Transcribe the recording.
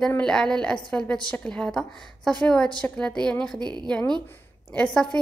من الأعلى للاسفل بهذا الشكل هذا. صافي وهذا الشكل هذا يعني صافي.